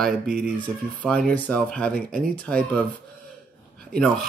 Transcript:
Diabetes, if you find yourself having any type of,